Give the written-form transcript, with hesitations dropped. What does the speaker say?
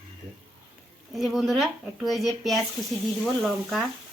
এই যে বন্ধুরা, একটু এই যে পেঁয়াজ কুচি দিয়ে দিব, লঙ্কা।